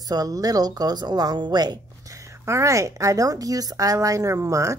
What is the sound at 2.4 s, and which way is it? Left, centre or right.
A woman's voice, right.